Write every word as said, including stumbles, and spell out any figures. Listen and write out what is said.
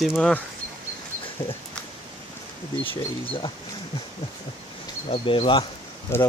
Discesa. Vabbè, va. Ora.